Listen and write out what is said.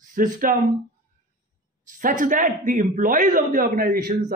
system such that the employees of the organizations